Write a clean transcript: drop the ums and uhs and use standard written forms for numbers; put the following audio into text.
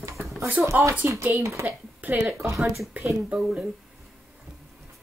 I saw RT Game play like 100 pin bowling.